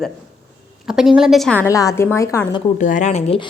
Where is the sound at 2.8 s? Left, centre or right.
Left.